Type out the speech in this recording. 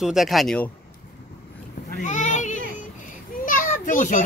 猪在看牛。哪里有？这么小。